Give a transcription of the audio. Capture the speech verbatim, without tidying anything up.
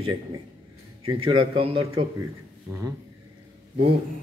Mi? Çünkü rakamlar çok büyük. Hı hı. Bu.